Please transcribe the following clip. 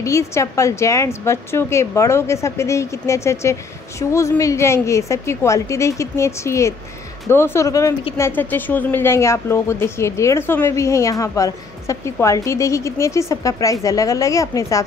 Ladies चप्पल, gents, बच्चों के, बड़ों के, सबके देखिए कितने अच्छे अच्छे शूज़ मिल जाएंगे। सबकी क्वालिटी देखिए कितनी अच्छी है। 200 रुपये में भी कितने अच्छे अच्छे शूज़ मिल जाएंगे आप लोगों को। देखिए 150 में भी है यहाँ पर। सबकी क्वालिटी देखिए कितनी अच्छी, सबका प्राइस अलग अलग है, अपने हिसाब।